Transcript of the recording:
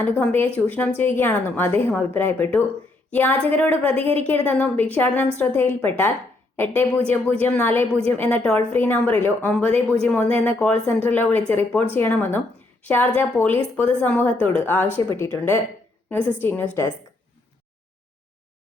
അനുകമ്പയെ ചൂഷണം ചെയ്യുകയാണെന്നും അദ്ദേഹം അഭിപ്രായപ്പെട്ടു. യാചകരോട് പ്രതികരിക്കരുതെന്നും ഭിക്ഷാടനം ശ്രദ്ധയിൽപ്പെട്ടാൽ 80040 എന്ന ടോൾ ഫ്രീ നമ്പറിലോ 901 എന്ന കോൾ സെന്ററിലോ വിളിച്ച് റിപ്പോർട്ട് ചെയ്യണമെന്നും ഷാർജ പോലീസ് പൊതുസമൂഹത്തോട് ആവശ്യപ്പെട്ടിട്ടുണ്ട്. News 16 news desk.